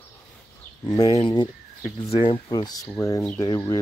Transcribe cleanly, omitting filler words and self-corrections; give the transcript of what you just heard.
Many examples when they will.